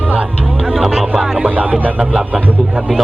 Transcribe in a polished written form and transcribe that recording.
ได้นำมาฝากกับบรรดามิตรนักรำกันทุกๆท่านพี่น้อง.